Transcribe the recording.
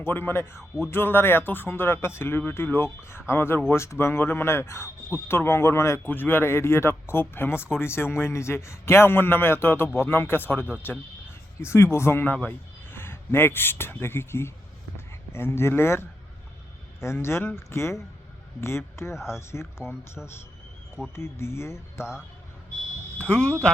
করি মানে উজ্জ্বল দারে এত সুন্দর একটা সেলিব্রিটি লোক আমাদের ওয়েস্ট বেঙ্গলে, মানে উত্তরবঙ্গর, মানে কুচবিহার এরিয়াটা খুব ফেমাস করিছে উঙে নিজে। কে উঙের নামে এত এত বদনাম কে ছড়ে যাচ্ছেন, কিছুই বোঝং না ভাই। নেক্সট দেখি কি, অ্যাঞ্জেলকে গিফটে হাসির 50 কোটি দিয়ে তা।